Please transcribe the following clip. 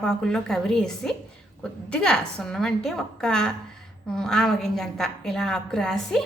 ఆకుల్లో కవిరి వేసి కొద్దిగా సున్నం అంటే ఒక్క ఆవగింజంత ఇలా ఆకు రాసి.